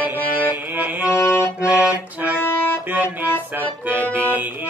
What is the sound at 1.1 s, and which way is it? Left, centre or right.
Accordion, left.